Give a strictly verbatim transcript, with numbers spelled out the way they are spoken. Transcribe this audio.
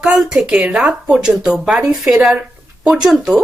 সকাল থেকে রাত পর্যন্ত, বাড়ি ফেরার পর্যন্ত।